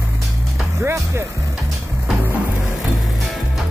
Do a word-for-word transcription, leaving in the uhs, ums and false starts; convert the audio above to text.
Drift it.